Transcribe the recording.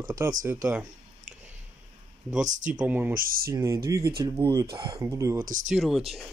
Кататься это 20, по-моему, сильный двигатель будет. Буду его тестировать.